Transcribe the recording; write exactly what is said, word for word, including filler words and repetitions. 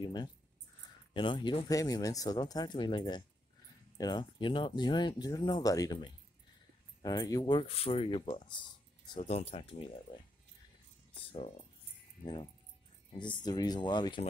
You, man. You know, you don't pay me, man, so don't talk to me like that. You know, you're not, you ain't, you're nobody to me. All right, you work for your boss, so don't talk to me that way. So, you know, and this is the reason why I became